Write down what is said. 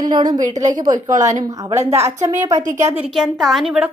നോടും വീട്ടിലേക്ക് പോയിക്കോളാനും അവളെന്താ അച്ചമ്മയെ പറ്റിക്കാതിരിക്കാൻ താനിവിടെ